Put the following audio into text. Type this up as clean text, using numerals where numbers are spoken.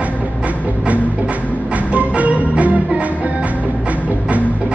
(no speech)